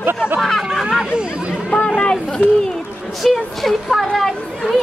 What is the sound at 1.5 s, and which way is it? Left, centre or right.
Chatter, left.